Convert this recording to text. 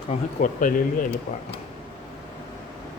เขาให้กดไปเรื่อยๆหรือเปล่า?